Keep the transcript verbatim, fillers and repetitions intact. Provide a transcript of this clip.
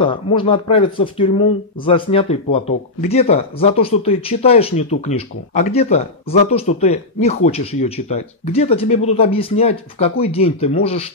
Можно отправиться в тюрьму за снятый платок. Где-то за то, что ты читаешь не ту книжку, а где-то за то, что ты не хочешь ее читать. Где-то тебе будут объяснять, в какой день ты можешь